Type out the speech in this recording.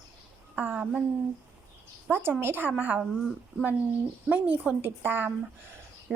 มัน ว่าจะไม่ทำอะค่ะมันไม่มีคนติดตาม